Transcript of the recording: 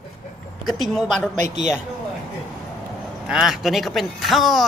ก็ទិញមកបានរត់3គៀ ตัวนี้ก็เป็นท่อ